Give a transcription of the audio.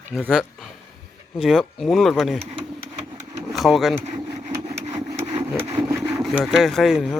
แล้วก็ จั่งซี้ครับ หมุนโลดบัดนี้ เข้ากัน เกลือไก่ไข่นี่คร